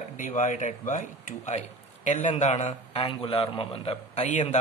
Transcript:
Divided by 2I. L എന്താണ്? Angular momentum. I എന്താണ്?